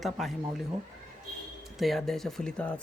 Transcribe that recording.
आहे माऊली हो. तर या अध्यायाच्या फलितार्थ.